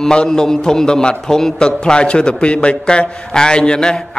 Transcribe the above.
10000 នំធុំទៅមួយធុង ទឹកផ្លែឈើទៅពីរបីកេះ ឯងនេះ។